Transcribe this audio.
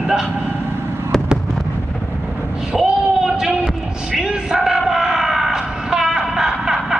だ。標準審査だば。